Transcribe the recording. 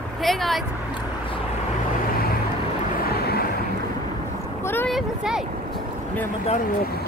Hey guys. What do I even say? Me and my daughter walking.